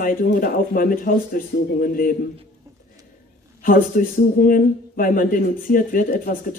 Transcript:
Zeitung oder auch mal mit Hausdurchsuchungen leben. Hausdurchsuchungen, weil man denunziert wird, etwas getan.